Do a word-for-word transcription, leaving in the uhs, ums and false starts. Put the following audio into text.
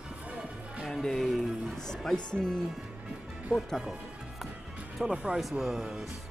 And a spicy pork taco. Total price was